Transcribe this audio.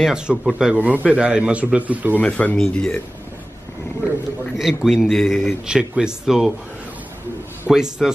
A sopportare come operai, ma soprattutto come famiglie. E quindi c'è questa